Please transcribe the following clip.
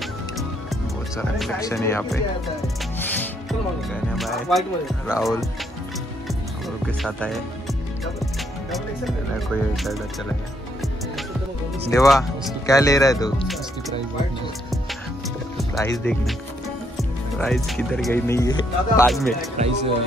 बहुत सारा कलेक्शन है यहाँ पे। गाना भाई राहुल हम लोग के साथ आए। मेरा कोई शर्ट अच्छा लगा। देवा, क्या ले रहा है तू? उसकी प्राइस। प्राइस देखना, प्राइस किधर गई? नहीं है, बाद में। प्राइस।